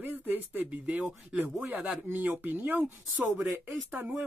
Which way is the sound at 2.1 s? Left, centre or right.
Right.